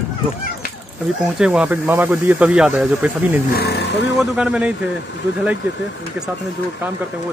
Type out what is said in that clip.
तो अभी पहुँचे वहाँ पे, मामा को दिए तभी याद आया जो पैसा भी नहीं दिए। तभी वो दुकान में नहीं थे, जो झलाई किए थे उनके साथ में जो काम करते हैं वो।